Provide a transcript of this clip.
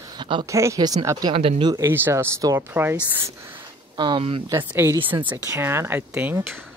Okay, here's an update on the NuAsia store price. That's 80 cents a can, I think.